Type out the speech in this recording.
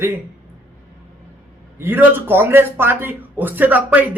ఈరోజు కాంగ్రెస్ పార్టీ వస్తే తప్ప ఈ